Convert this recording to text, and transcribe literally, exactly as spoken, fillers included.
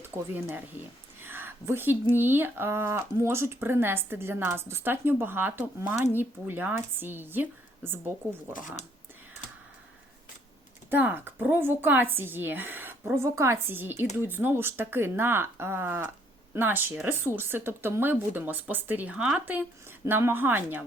Святкові енергії. Вихідні а, можуть принести для нас достатньо багато маніпуляцій з боку ворога. Так, провокації. Провокації йдуть знову ж таки на а, наші ресурси, тобто ми будемо спостерігати намагання.